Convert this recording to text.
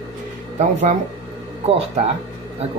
Então vamos cortar agora.